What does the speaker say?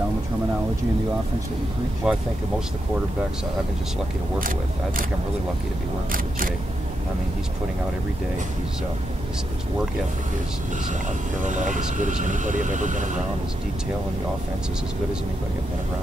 Down the terminology in the offense that you preach? Well, I think most of the quarterbacks I've been just lucky to work with. I think I'm really lucky to be working with Jay. I mean, he's putting out every day. His work ethic is unparalleled, as good as anybody I've ever been around. His detail in the offense is as good as anybody I've been around.